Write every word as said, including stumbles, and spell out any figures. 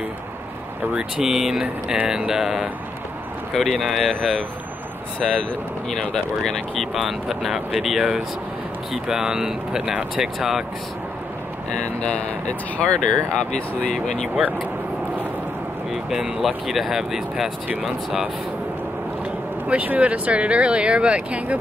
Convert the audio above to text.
A routine, and uh, Cody and I have said, you know, that we're gonna keep on putting out videos, keep on putting out TikToks, and uh, it's harder, obviously, when you work. We've been lucky to have these past two months off. Wish we would have started earlier, but can't go.